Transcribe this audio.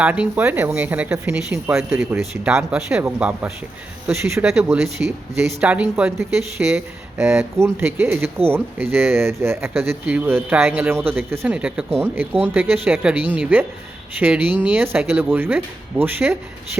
Starting point এবং এখানে একটা ফিনিশিং পয়েন্ট তৈরি করেছি ডান পাশে এবং বাম পাশে। তো শিশুটাকে বলেছি যে স্টার্টিং পয়েন্ট থেকে সে কোণ থেকে, এই যে কোণ, এই যে একটা যে ট্রায়াঙ্গেলের মতো দেখতেছেন, এটা একটা কোণ, এই কোণ থেকে সে একটা রিং নিবে, সে রিং নিয়ে সাইকেলে বসবে, বসে সে